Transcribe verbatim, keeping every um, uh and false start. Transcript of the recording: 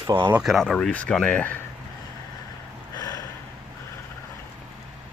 Look at that, the roof's gone here.